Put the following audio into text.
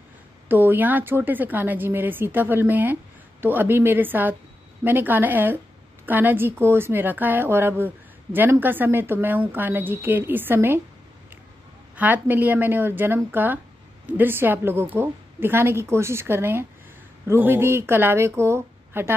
तो यहाँ छोटे से कान्हा जी मेरे सीताफल में हैं। तो अभी मेरे साथ मैंने कान्हा जी को इसमें रखा है और अब जन्म का समय, तो मैं हूँ कान्हा जी के इस समय हाथ में लिया मैंने और जन्म का दृश्य आप लोगों को दिखाने की कोशिश कर रहे हैं। रूबी दी कलावे को हटा।